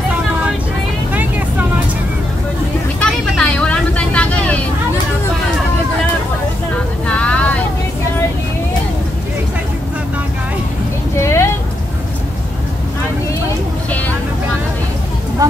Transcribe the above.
Thank you so much. May tagay ba tayo? Wala naman tayong tagay eh. Tagay. Excited sa tagay. Angel? Ani? Michelle, umaga.